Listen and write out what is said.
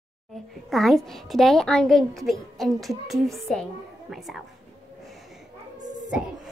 Guys, today I'm going to be introducing myself. So.